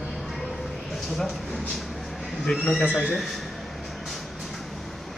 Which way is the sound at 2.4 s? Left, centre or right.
Left.